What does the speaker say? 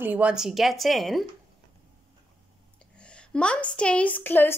Once you get in. Mum stays close.